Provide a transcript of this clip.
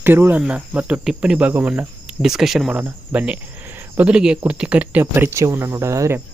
ತಿರುಳನ್ನು ಮತ್ತು ಟಿಪ್ಪಣಿ ಭಾಗವನ್ನು ಡಿಸ್ಕಷನ್ ಮಾಡೋಣ ಬನ್ನಿ. ಮೊದಲಿಗೆ ಕೃತಿಕರ್ತ ಪರಿಚಯವನ್ನು ನೋಡೋದಾದರೆ,